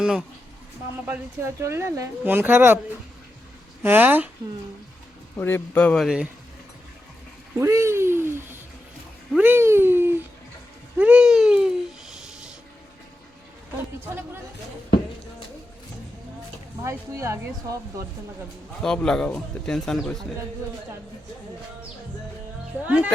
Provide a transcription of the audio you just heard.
মামা বাড়ি ছেড়ে চলে গেলে। মন খারাপ? হ্যাঁ, ওরে বাবা রে, উরি উরি উরি। ভাই, তুই আগে সব দরজা লাগাবি। সব লাগাবো, তুই টেনশন করিস না।